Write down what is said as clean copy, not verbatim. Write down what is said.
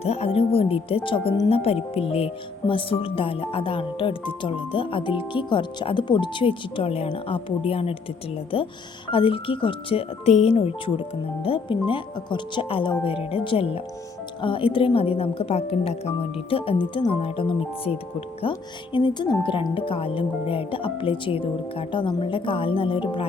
അതിന് വേണ്ടിയിട്ട് ചുവന്ന പരിപ്പില്ലേ, മസൂർ ദാൽ, അതാണ് കേട്ടോ എടുത്തിട്ടുള്ളത്. അതിലേക്ക് കുറച്ച് അത് പൊടിച്ച് വെച്ചിട്ടുള്ളതാണ്, ആ പൊടിയാണ് എടുത്തിട്ടുള്ളത്. അതിലേക്ക് കുറച്ച് തേൻ ഒഴിച്ചു കൊടുക്കുന്നുണ്ട്. പിന്നെ കുറച്ച് അലോവേരയുടെ ജെല്ല്. ഇത്രയും മതി നമുക്ക് പാക്ക് ഉണ്ടാക്കാൻ വേണ്ടിയിട്ട്. എന്നിട്ട് നന്നായിട്ടൊന്ന് മിക്സ് ചെയ്ത് കൊടുക്കുക. എന്നിട്ട് നമുക്ക് രണ്ട് കാലിലും കൂടെ ആയിട്ട് അപ്ലൈ ചെയ്ത് കൊടുക്കുക കേട്ടോ. നമ്മളുടെ കാലിൽ നല്ലൊരു.